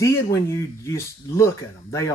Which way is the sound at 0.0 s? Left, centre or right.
Centre.